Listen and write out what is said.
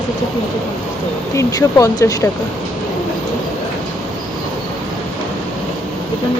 হচ্ছে 350 টাকা। 350 টাকা। এটা।